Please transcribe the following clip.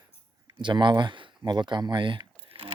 Джамала молока має.